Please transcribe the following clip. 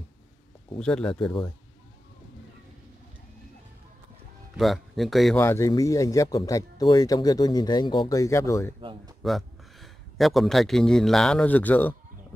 Cũng rất là tuyệt vời. Vâng, những cây hoa dây Mỹ anh ghép cẩm thạch, tôi trong kia tôi nhìn thấy anh có cây ghép rồi. Vâng. Ghép cẩm thạch thì nhìn lá nó rực rỡ.